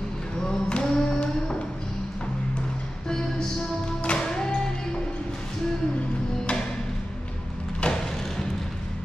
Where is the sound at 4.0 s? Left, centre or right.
Left.